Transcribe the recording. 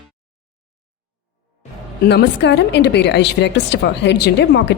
നമസ്കാരം, എന്റെ പേര് ഐശ്വര്യ ക്രിസ്റ്റഫർ. ഹെഡ്ജിന്റെ മാർക്കറ്റ്.